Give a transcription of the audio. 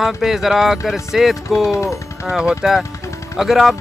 पे ज़रा अगर सेहत को होता है, अगर आप।